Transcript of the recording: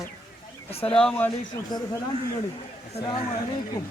അസ്സലാമു അലൈക്കും. സലാം ചൊല്ലിയോളി. അസ്സലാമു അലൈക്കും.